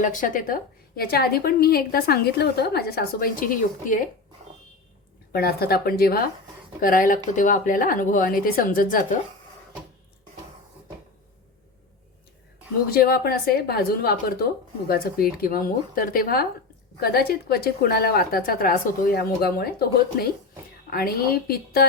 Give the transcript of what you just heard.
लक्षात येतं. याच्या आधी पण मी हे एकदा सांगितलं होतं, माझ्या सासूबाईंची ही युक्ती आहे, पण अर्थात आपण जेव्हा करायला लागतो तेव्हा आपल्याला अनुभवाने ते समजत जातं. मूग जेव्हा आपण असे भाजून वापरतो, मुगाचं पीठ किंवा मूग, तर तेव्हा कदाचित क्वचित कुणाला वाताचा त्रास होतो या मुगामुळे, तो होत नाही. आणि पित्त